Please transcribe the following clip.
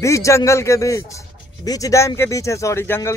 बीच जंगल के बीच, बीच डैम के बीच है, सॉरी जंगल।